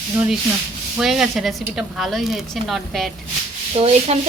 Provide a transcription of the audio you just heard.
ধরিস না, হয়ে গেছে রেসিপিটা, ভালোই হয়েছে, not bad. তো এখান।